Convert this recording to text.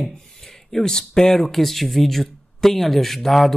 Eu espero que este vídeo tenha lhe ajudado.